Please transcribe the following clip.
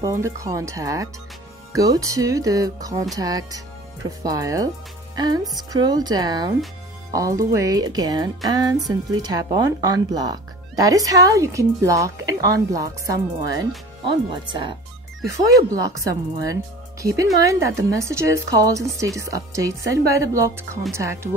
On the contact, go to the contact profile and scroll down all the way again and simply tap on unblock. That is how you can block and unblock someone on WhatsApp. Before you block someone, keep in mind that the messages, calls, and status updates sent by the blocked contact